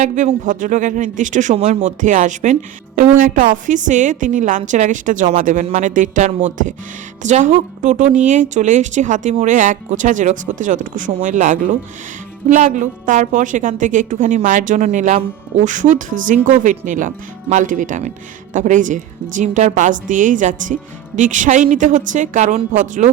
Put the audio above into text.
লাগবে এবং ভদ্রলোক একটা নির্দিষ্ট সময়ের মধ্যে আসবেন এবং একটা অফিসে তিনি লাঞ্চের আগে সেটা জমা দেবেন, মানে 1:30টার মধ্যে। তো যা হোক, টোটো নিয়ে চলে এসেছি হাতিমোড়ে। এক গোছা জেরক্স করতে যতটুকু সময় লাগলো লাগলো। তারপর সেখান থেকে একটুখানি মায়ের জন্য নিলাম ওষুধ, জিঙ্কোভিট নিলাম, মাল্টিভিটামিন। তারপরে এই যে জিমটার পাশ দিয়েই যাচ্ছি, রিক্সাই নিতে হচ্ছে কারণ ভদ্রলোক।